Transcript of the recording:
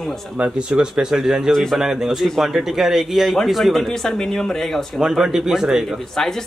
Sir. किसी को special design जो भी बना के देंगे, उसकी क्वांटिटी क्या रहेगी या एक पीस भी 120 piece sir minimum रहेगा उसके। 120 पीस रहेगा। साइजेस।